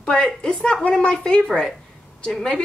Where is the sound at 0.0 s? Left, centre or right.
Centre.